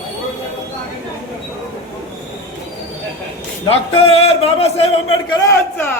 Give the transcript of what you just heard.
Doctor Babasaheb आंबेडकरांचा.